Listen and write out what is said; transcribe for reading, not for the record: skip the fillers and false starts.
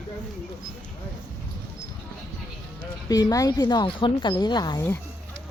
ปีใหม่พี่น้องคนก็หลายๆ